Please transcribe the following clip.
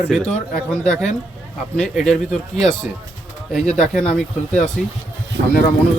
ভিতর এখন দেখেন আপনি এটার ভিতর কি আছে। এই যে দেখেন আমি খুলতে আসি, আপনারা মনোযোগ।